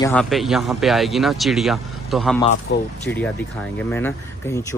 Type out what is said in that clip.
यहाँ पे आएगी ना चिड़िया, तो हम आपको चिड़िया दिखाएंगे। मैं ना कहीं छुप।